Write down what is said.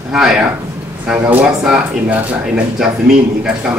Haya, Tanga UWASA inajitathmini katika.